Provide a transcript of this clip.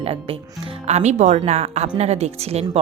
লাগবে। আমি বর্ণা, আপনারা দেখছিলেন।